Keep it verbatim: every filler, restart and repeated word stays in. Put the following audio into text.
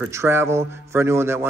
For travel, for anyone that wants.